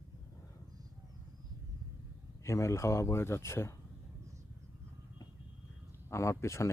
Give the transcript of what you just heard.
হিমেল হাওয়া বয়ে যাচ্ছে। আমার পিছনে।